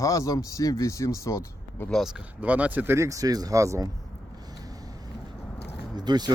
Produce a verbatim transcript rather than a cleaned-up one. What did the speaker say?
Газом сім тисяч вісімсот, будь ласка. дванадцятий рік, ще й з газом. Йду сюди.